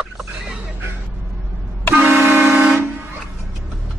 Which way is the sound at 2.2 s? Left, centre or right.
Right.